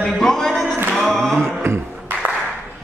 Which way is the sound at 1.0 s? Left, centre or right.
Centre.